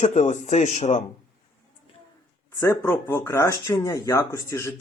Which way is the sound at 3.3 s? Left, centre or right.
Left.